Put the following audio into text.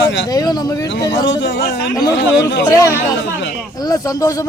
தெய்வம் நம்ம வீட்டு நம்மளுக்கு ஒரு குறையே இருக்காது. நல்லா சந்தோஷமா.